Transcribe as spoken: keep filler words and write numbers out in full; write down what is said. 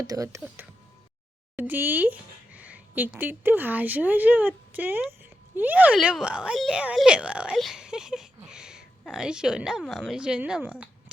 তো তো তো জি, একটু একটু হাসু হাসু হচ্ছে। ই হলে বাবা লে, হলে বাবা লে। আমার সোনা মা, আমার সোনা মা।